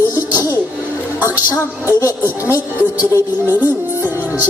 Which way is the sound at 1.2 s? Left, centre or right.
Right.